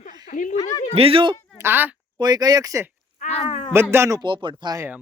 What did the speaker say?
બીજું આ કોઈ કઈ છે? બધાનું પોપટ થાય આમ.